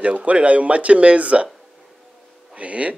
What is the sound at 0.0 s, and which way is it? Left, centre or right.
Speech, right.